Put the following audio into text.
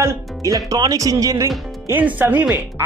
electronics engineering, इन सभी में।